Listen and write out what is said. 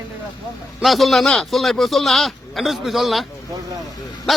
நான் சொல்லுண்ணா, சொல்லுண்ணா, இப்போ சொல்லுண்ணா, என்ட்ரன்ஸ் போய் சொல்லுண்ணா. நான்.